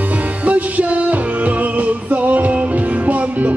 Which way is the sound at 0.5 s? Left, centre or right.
Right.